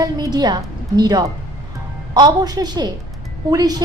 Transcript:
Media নীরব। অবশেষে পুলিশের।